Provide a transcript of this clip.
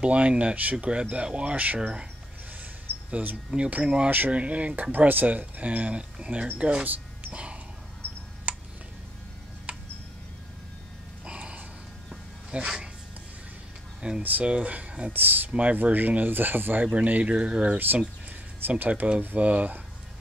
Blind nut should grab that washer, those neoprene washer, and compress it, and there it goes. Yeah. And so that's my version of the Vibranator, or some type of